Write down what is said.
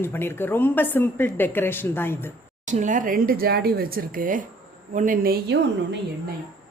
பண்ணியிருக்கு. ரொம்ப simple decoration தான் இது. ரெண்டு ஜாடி வச்சுருக்கு, ஒன்று நெய்யும் இன்னொன்று எண்ணெயும்.